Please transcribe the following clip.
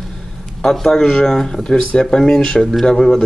А также отверстие поменьше для вывода.